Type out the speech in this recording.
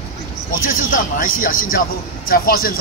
我这次在马来西亚、新加坡才发现。